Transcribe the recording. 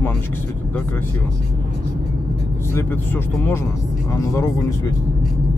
Туманочки светит, да, красиво. Слепит все, что можно, а на дорогу не светит.